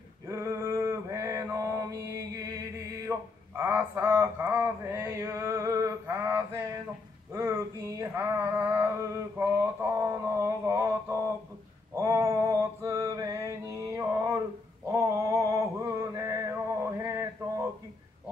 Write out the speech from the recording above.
ゆうべの右りを朝風夕風の吹き払うことのごとく、大つべによる大船をへとき。